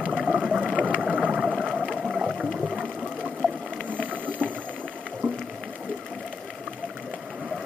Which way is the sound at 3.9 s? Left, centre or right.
Right.